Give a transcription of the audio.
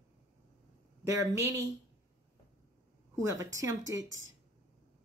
There are many who have attempted.